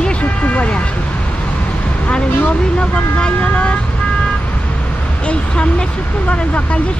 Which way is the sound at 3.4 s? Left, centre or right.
Left.